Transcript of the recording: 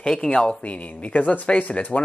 taking L-theanine, because let's face it, it's one